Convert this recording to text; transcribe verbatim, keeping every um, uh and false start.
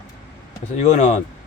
그래서 이거는.